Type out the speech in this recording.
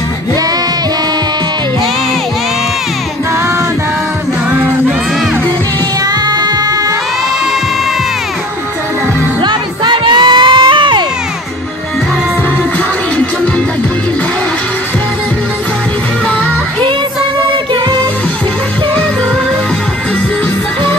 Yeah, yeah, yeah, yeah. No, no, no, no. 지금이야. Love is time. 좀만 더 용기를 내. 다른 망설이지 마. 이상하게 생각해도 어쩔 수 없어.